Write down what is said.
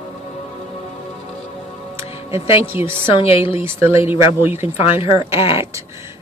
And thank you, Sonia Elise, the Lady Rebel. You can find her at